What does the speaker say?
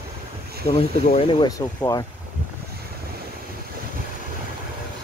Don't need to go anywhere so far.